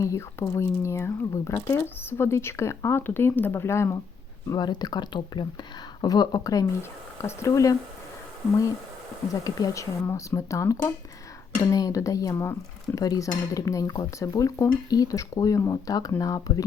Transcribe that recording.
Їх повинні вибрати з водички, а туди додаємо варити картоплю. В окремій кастрюлі ми закип'ячуємо сметанку, до неї додаємо порізану дрібненьку цибульку і тушкуємо так на повільному.